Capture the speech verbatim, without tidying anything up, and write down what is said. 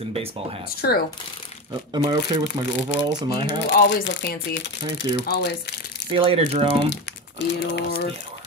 And baseball hats. It's true. Uh, am I okay with my overalls and my hat? You always look fancy. Thank you. Always. See you later, Jerome. Theodore.